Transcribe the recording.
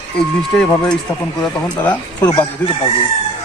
এই জিনিসটা এভাবে স্থাপন করে তখন তারা ছোট বাচ্চা দিতে পারবে।